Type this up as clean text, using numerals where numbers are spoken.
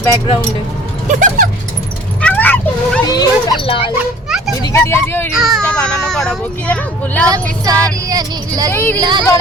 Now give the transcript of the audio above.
ব্যাকগ্রাউন্ডে পিঙ্ক আর লাল। দিদিকে দিয়ে আজকে ওই রিলসটা বানানো করাবো, কি জানো, গোলাপি শাড়ি। এই reels।